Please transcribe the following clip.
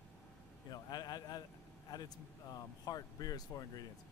You know, at its heart, beer is four ingredients.